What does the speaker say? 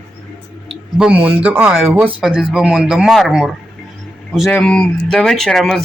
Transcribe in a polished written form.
Бомондом. Ай, господи, з бомондом, мармур. Уже до вечора ми.